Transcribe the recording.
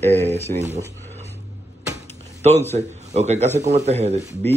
cilindros. Entonces, lo que hay que hacer con este header,